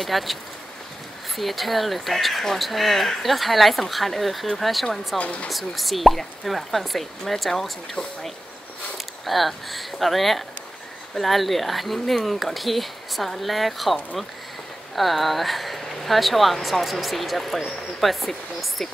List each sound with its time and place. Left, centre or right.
0.0 s speech: centre
5.1 s speech: left
5.5 s speech: centre
7.9 s speech: centre
8.9 s speech: centre
15.0 s speech: centre